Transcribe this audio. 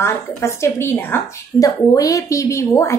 First எப்படின்னா இந்த OAPBO.